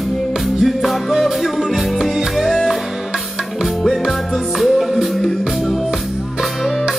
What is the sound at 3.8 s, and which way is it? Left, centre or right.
Music, centre.